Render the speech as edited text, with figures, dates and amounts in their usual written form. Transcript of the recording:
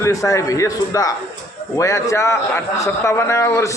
साहेब हे सुद्धा वयाच्या 57व्या वर्षी.